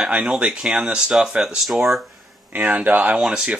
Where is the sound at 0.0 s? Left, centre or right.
Centre.